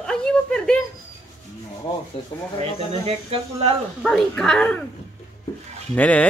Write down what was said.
Allí va a perder. No, ¿usted cómo cree? Tenés que calcularlo. Va a brincar. Nele.